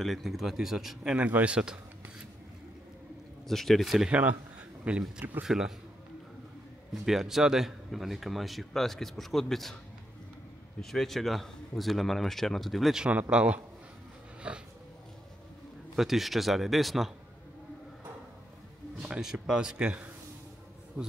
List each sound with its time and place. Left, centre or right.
0.0 s speech: centre
3.4 s speech: centre
4.1 s speech: right
5.4 s speech: centre
6.9 s speech: centre
10.8 s speech: centre
13.0 s speech: centre
16.0 s speech: centre
18.9 s speech: centre